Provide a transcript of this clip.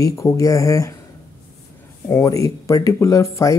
week हो गया है और एक पर्टिकुलर 5